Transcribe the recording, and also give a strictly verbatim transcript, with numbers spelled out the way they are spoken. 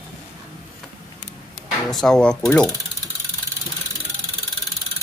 Sau cuối lỗ.